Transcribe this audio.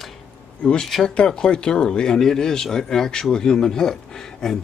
It was checked out quite thoroughly, and it is an actual human head. And